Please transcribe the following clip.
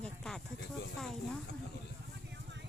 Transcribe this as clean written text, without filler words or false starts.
รยากาศทั่วๆไปเนาะ